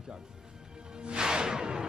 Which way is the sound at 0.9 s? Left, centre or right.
Right.